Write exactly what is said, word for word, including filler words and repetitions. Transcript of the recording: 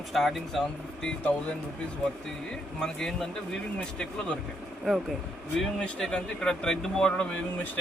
Starting seven fifty thousand rupees worth. మనకి ఏంటంటే weaving mistake లో దొరికాయి. Okay. Weaving mistake అంటే ఇక్కడ thread border weaving mistake.